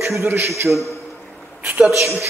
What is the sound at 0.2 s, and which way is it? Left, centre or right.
Speech, right.